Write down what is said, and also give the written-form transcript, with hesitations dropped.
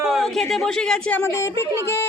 খেতে বসে গেছে আমাদের পিকনিকে।